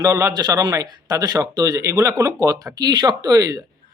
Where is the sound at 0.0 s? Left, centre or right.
Right.